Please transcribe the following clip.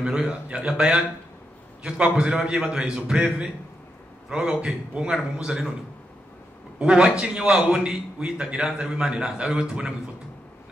Nimero ya Bayern. Icyo twakoze rero, ababyeyi baduhaye izo preuves, turavuga: "Okay, uwo mwana mumuzane." Noneho uwo wakinnye, wa wundi wiyitaga Iranzi, ari we Imana Iranzi, ari we tubona mu ifoto.